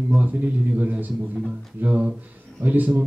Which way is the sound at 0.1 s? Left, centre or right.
Right.